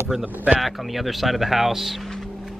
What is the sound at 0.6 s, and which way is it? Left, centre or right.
Speech, centre.